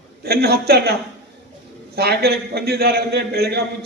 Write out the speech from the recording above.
ಬೆನ್ನು ಹತ್ತಣ್ಣ. ಸಾಗರಕ್ಕೆ ಬಂದಿದ್ದಾರೆ ಅಂದರೆ ಬೆಳಗಾವಿ.